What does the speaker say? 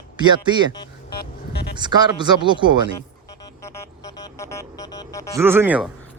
5. Скарб заблокований. Зрозуміло.